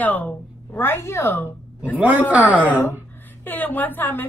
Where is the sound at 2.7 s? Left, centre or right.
Left.